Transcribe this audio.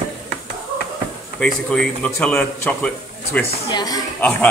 Basically, Nutella chocolate twist. Yeah. All right.